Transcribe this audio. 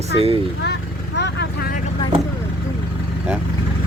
ซื้ออีก เพราะเอาทางกับไปซื้อ นะ